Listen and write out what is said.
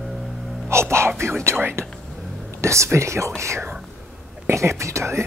Hope all of you enjoyed this video here. And if you did,